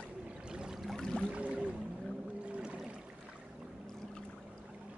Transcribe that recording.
(no speech)